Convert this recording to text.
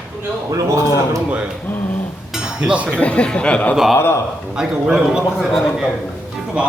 원래 오마카세가 그런 거예요. 야, 나도 알아. 아, 그러니까 원래 오마카세라는 게 셰프.